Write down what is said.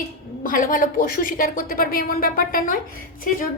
ভালো ভালো পশু শিকার করতে পারবে এমন ব্যাপারটা নয়। সেজন্য।